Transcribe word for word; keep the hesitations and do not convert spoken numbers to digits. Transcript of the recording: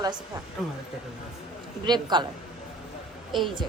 আছে। Grape colour, এই যে।